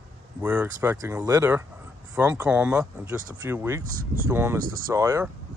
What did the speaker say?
We're expecting a litter from Karma in just a few weeks. Storm is the sire.